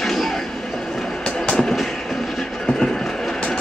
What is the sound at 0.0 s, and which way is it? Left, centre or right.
Train, centre.